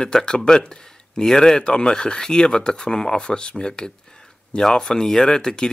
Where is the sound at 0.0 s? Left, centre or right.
Centre.